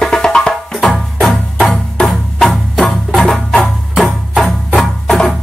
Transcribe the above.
(no speech)